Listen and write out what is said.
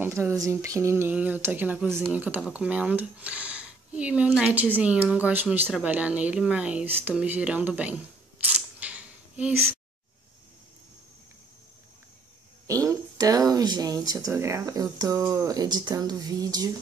Computadorzinho pequenininho, eu tô aqui na cozinha que eu tava comendo. E meu netzinho, eu não gosto muito de trabalhar nele, mas tô me virando bem. É isso. Então, gente, eu tô editando vídeo.